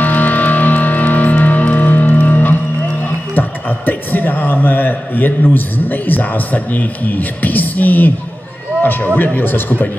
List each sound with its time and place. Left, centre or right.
0.0 s music: left
3.3 s a man's voice: left